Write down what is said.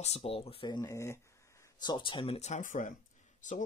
Possible within a sort of 10-minute time frame. So what